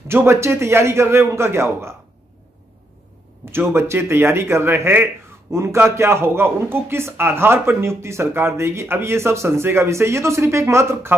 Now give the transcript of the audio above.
जो बच्चे तैयारी कर रहे हैं उनका क्या होगा? जो बच्चे तैयारी कर रहे हैं उनका क्या होगा? उनको किस आधार पर नियुक्ति सरकार देगी? अभी ये सब संशय का विषय। ये तो सिर्फ एकमात्र